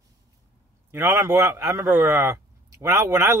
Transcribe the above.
You know, I remember when I